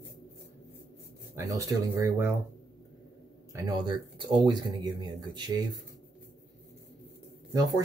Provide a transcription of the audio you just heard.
I know Stirling very well. I know it's always going to give me a good shave. Now, unfortunately,